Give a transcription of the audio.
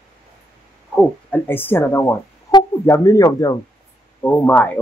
Oh, I see another one. Oh, there are many of them. Oh my.